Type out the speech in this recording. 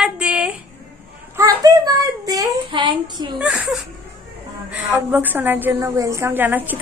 Birthday, happy birthday. Thank you. বকবক শোনার জন্য welcome জানাচ্ছি।